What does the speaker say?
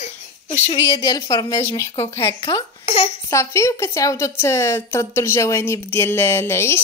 وشوية ديال الفرماج محكوك هكا صافي. وكتعاودوا تردوا الجوانب ديال العيش.